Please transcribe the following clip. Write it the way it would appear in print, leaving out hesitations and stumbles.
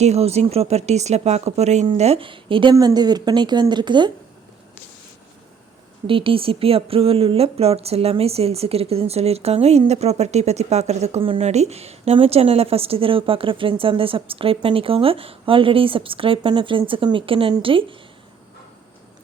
Housing ப்ராப்பர்ட்டிஸில் பார்க்க போகிற இந்த இடம் வந்து விற்பனைக்கு வந்திருக்குது. டிடிசிபி அப்ரூவல் உள்ள பிளாட்ஸ் எல்லாமே சேல்ஸுக்கு இருக்குதுன்னு சொல்லியிருக்காங்க. இந்த ப்ராப்பர்ட்டி பற்றி பார்க்குறதுக்கு முன்னாடி நம்ம சேனலை ஃபஸ்ட்டு தடவை பார்க்குற ஃப்ரெண்ட்ஸ் அந்த சப்ஸ்கிரைப் பண்ணிக்கோங்க. ஆல்ரெடி சப்ஸ்கிரைப் பண்ண ஃப்ரெண்ட்ஸுக்கு மிக்க நன்றி.